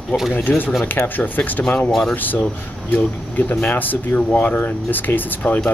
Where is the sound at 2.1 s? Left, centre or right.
Left.